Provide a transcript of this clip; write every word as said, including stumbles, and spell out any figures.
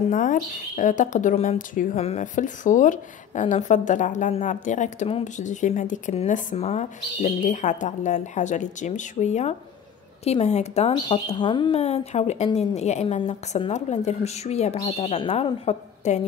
النار، تقدروا même تشويهم في ال four، أنا نفضل على النار directement باش تجي فيهم هذيك النسمه المليحه تاع الحاجة اللي تجي مشوية. كيما هكذا نحطهم، نحاول اني يا اما نقص النار ولا نديرهم شوية بعد على النار ونحط تاني.